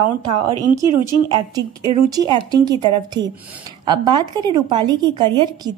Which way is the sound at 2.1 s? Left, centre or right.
Centre.